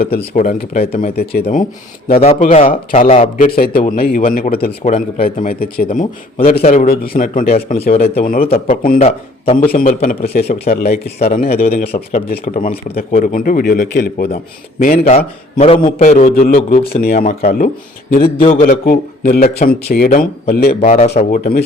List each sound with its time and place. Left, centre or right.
0.2 s a man's voice: left
1.1 s a man's voice: left
2.3 s a man's voice: left
14.8 s a man's voice: left
18.9 s a man's voice: left